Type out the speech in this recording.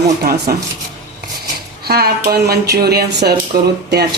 मोठा असा. हा आपण मंचुरियन सर्व करू त्या.